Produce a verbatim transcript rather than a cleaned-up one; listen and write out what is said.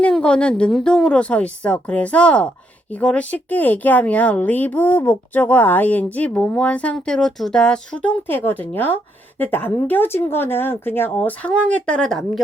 거는 능동으로 서 있어. 그래서 이거를 쉽게 얘기하면 leave 목적어 ing, 뭐뭐한 상태로 두다, 수동태거든요. 근데 남겨진 거는 그냥 어, 상황에 따라 남겨.